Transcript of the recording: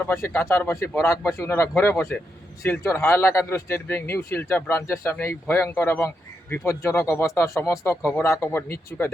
কাছাড়বাসী, বরাকবাসী ওনারা ঘরে বসে Silchar Hailakandi state bank new Silchar ব্রাঞ্চের সামনে এই ভয়ঙ্কর এবং বিপজ্জনক অবস্থার সমস্ত খবরাখবর নিচ্ছুকে।